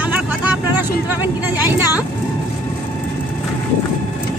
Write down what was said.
আমার কথা আপনারা শুনতে পাবেন কিনা জানি না।